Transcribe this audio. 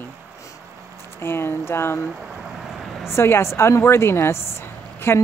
And so yes, unworthiness can